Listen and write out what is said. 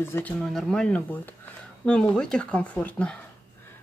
Затяну, нормально будет. Но ему в этих комфортно.